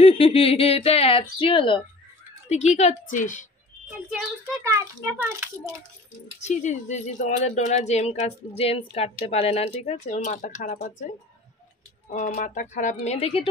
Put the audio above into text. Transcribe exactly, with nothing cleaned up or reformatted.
এটা হ্যাপসি হলো। তুই কি করছিস? কাটতে পারছি না। ছি ছি ছি ছি, তোমাদের ডোনা জেম কাট জেমস কাটতে পারে না, ঠিক আছে? ওর মাথা খারাপ আছে, ও মাথা খারাপ মেয়ে। দেখি একটু।